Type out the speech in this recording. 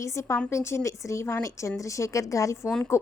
తీసి పంపించింది శ్రీవాణి చంద్రశేఖర్ గారి ఫోన్కు.